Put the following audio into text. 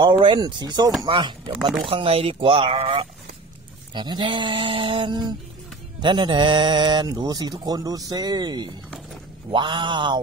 Orange สีส้มมา เดี๋ยวมาดูข้างในดีกว่า แทนแทน แทนแทนดูสิทุกคนดูสิ ว้าว